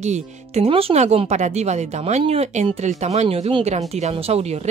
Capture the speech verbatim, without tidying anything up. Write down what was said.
Aquí tenemos una comparativa de tamaño entre el tamaño de un gran tiranosaurio.